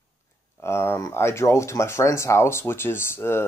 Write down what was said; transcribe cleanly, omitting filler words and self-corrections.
I drove to my friend's house, which is